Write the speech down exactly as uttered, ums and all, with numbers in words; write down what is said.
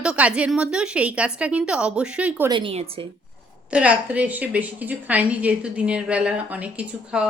তো কাজের মধ্যেও সেই কাজটা কিন্তু অবশ্যই করে নিয়েছে। তো রাত্রে এসে বেশি কিছু খাইনি, যেহেতু দিনের বেলা অনেক কিছু খাওয়া।